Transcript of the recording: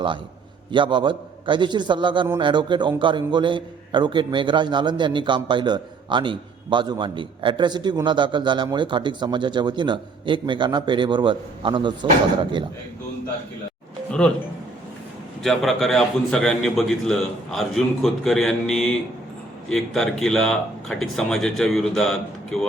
आहे. याबाबत कायदेशीर सल्लागार म्हणून ॲडव्होकेट ओंकार इंगोले, ॲडव्होकेट मेघराज नालंदे यांनी काम पाहिलं आणि बाजू मांडली. ॲट्रॉसिटी गुन्हा दाखल झाल्यामुळे खाटीक समाजाच्या वतीनं एकमेकांना पेढे भरवत आनंदोत्सव साजरा केला. 1-2 तारखेला रोल. ज्या प्रकारे आपण सगळ्यांनी बघितलं, अर्जुन खोतकर यांनी 1 तारखेला खाटीक समाजाच्या विरोधात किंवा